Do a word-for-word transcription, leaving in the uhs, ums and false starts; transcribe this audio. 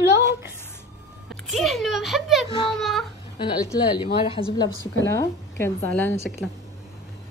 لوكس كثير حلوة، بحبك ماما. أنا قلت لها اللي ما رح أجيب لها بالشوكولا، كانت زعلانة شكلها.